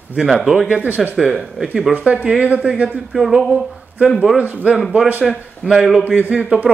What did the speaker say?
Δυνατό, γιατί είσαστε εκεί μπροστά και είδατε γιατί ποιο λόγο δεν μπόρεσε να υλοποιηθεί το πρόγραμμα.